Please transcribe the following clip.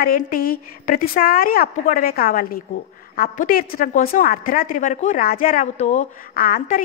మరేంటి, ప్రతిసారి అప్పు గొడవే కావాలి నీకు. అప్పు తీర్చడం కోసం అర్ధరాత్రి వరకు రాజారావుతో ఆంతర్య.